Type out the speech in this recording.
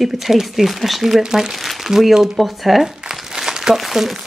Super tasty, especially with like real butter. Got some